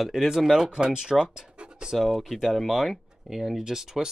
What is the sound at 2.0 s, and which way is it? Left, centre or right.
Speech, centre.